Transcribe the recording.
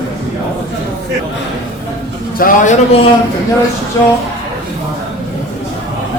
자, 여러분 정렬해 주십시오.